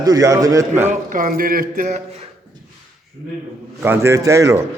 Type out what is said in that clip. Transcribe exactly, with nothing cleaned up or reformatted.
Dur, yardım etme. Yok, Kanderef'te. Kanderef değil o.